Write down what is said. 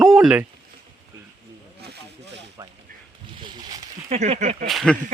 นู่นเลย ปีนขึ้นไปดูไฟ